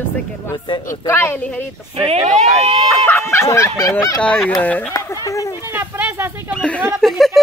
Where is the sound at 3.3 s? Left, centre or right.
Left.